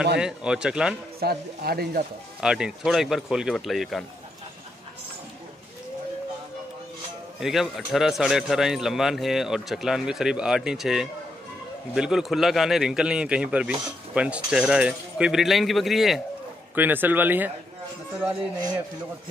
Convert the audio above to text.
है और चकलान 7-8 इंच आता है। 8 इंच। थोड़ा एक बार खोल के बतलाइए कान। ये क्या 18 18.5 इंच लंबान है और चकलान भी करीब 8 इंच है। बिल्कुल खुला कान है, रिंकल नहीं है कहीं पर भी, पंच चेहरा है। कोई ब्रीड लाइन की बकरी है, कोई नस्ल वाली है? नस्ल वाली नहीं है, फिलहाल।